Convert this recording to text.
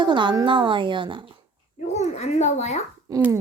안 나와, 이연아. 이건 안 나와요? 응.